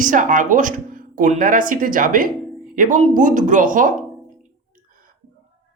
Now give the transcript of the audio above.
August কন্যা রাশিতে যাবে এবং বুধ গ্রহ।